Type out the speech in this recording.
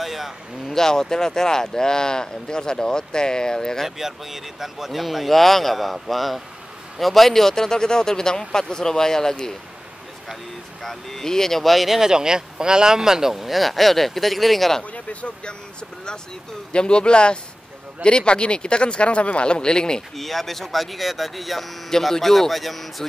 Ya. Enggak, hotel-hotel ada. Yang penting harus ada hotel, ya kan? Ya, biar pengiritan buat yang lain. Enggak apa-apa. Nyobain di hotel, ntar kita hotel bintang 4 ke Surabaya lagi. Ya, sekali-sekali. Iya, nyobain ya nggak, Cong ya? Pengalaman dong, ya nggak? Ayo deh, kita keliling sekarang. Pokoknya besok jam 11 itu. Jam 12. Jadi pagi nih, kita kan sekarang sampai malam keliling nih. Iya, besok pagi kayak tadi jam 7. Apa jam.